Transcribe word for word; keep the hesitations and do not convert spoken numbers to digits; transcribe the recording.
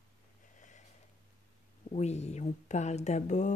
Oui, on parle d'abord.